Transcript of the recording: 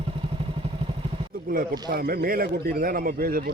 கொட்டாம மேலே கொட்டியிருந்தா நம்ம பேச.